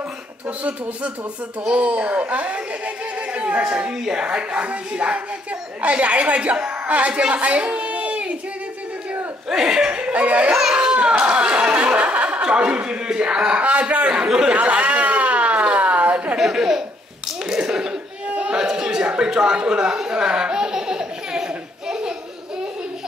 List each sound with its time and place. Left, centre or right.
1.7 s speech: right
3.3 s a sound: right
3.6 s a woman's voice: right
9.5 s speech: centre
9.8 s music: right
10.5 s a sound: centre
13.2 s speech: right
14.0 s speech: right
14.5 s a sound: right
16.3 s speech: centre
17.5 s slap: centre
18.4 s a sound: centre